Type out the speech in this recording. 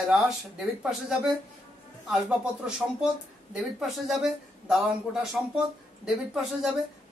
হ্রাস ডেবিট পাশে যাবে, আসবাবপত্র সম্পদ ডেবিট পাশে যাবে, দালান কোঠা সম্পদ ডেবিট পাশে যাবে।